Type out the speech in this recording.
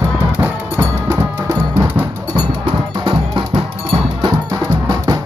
(no speech)